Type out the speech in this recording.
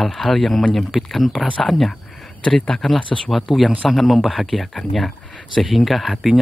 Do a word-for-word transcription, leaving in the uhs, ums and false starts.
Hal-hal yang menyempitkan perasaannya. Ceritakanlah sesuatu yang sangat membahagiakannya, sehingga hatinya.